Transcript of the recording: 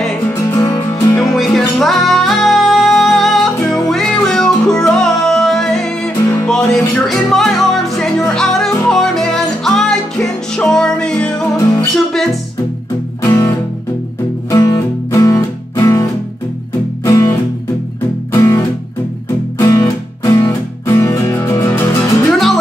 And we can laugh and we will cry. But if you're in my arms and you're out of harm, and I can charm you to bits. You're not